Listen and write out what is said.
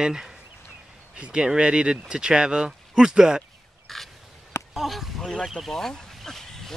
He's getting ready to travel. Who's that? Oh, you like the ball?